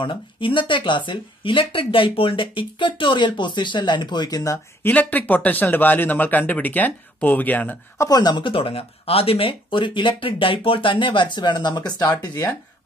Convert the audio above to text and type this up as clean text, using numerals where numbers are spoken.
ഇന്നത്തെ ക്ലാസ്സിൽ electric ഡൈപോളിന്റെ equatorial പൊസിഷനിൽ അനുഭവിക്കുന്ന ഇലക്ട്രിക് പൊട്ടൻഷ്യലിന്റെ വാല്യൂ നമ്മൾ കണ്ടുപിടിക്കാൻ പോവുകയാണ്. അപ്പോൾ നമുക്ക് തുടങ്ങാം. ആദ്യമേ ഒരു ഇലക്ട്രിക് ഡൈപോൾ തന്നെ വരച്ച് വേണം നമുക്ക് സ്റ്റാർട്ട് ചെയ്യാൻ.